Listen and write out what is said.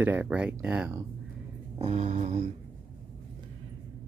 That right now.